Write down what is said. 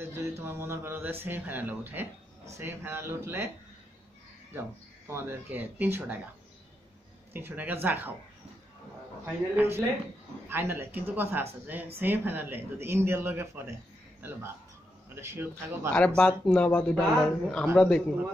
যদি তোমার মনে করো যে সেমিফাইনালে উঠে, সেমিফাইনালে উঠলে যাও তোমাদেরকে 300 টাকা, 300 টাকা যা খাও। ফাইনালে উঠলে? ফাইনালে কিন্তু কথা আছে যে সেমিফাইনালে যদি ইন্ডিয়ার লগে পড়ে তাহলে বাদ, মানে শিওর থাকো বাদ। আরে বাদ না বাদ ওটা আমরা দেখবো।